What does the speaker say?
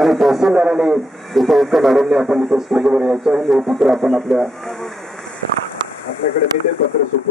आणि तहसीलदारांनी, उपायुक्त मॅडमने आपण इथे स्टेजवर यायचं आहे. हे पत्र आपण आपल्याकडे मी ते पत्र.